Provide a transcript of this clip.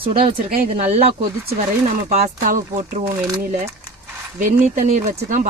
சுட வச்சிருக்கேன். இது நல்லா கொதிச்சு வரையும் நம்ம பாஸ்தாவை போட்டுருவோம். வெந்நீர் தண்ணீர் வச்சு தான்.